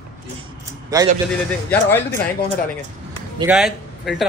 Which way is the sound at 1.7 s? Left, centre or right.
Centre.